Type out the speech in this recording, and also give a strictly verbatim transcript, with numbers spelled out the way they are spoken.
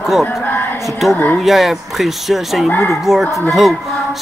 God. Verdomme, hoe jij hebt geen zus en je moeder wordt een ho.